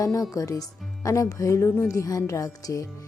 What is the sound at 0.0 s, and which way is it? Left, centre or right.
Speech, left.